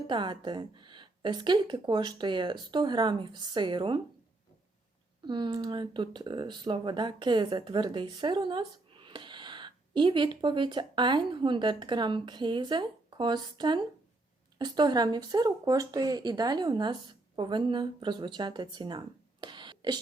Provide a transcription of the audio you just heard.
Запитати, скільки коштує 100 грамів сиру. Тут слово, да, Käse, твердий сир у нас. І відповідь: 100 Gramm Käse kosten. 100 грамів сиру коштує, і далі у нас повинна прозвучати ціна.